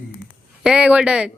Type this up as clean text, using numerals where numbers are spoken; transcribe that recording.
A golden.